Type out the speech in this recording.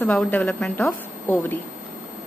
About development of ovary.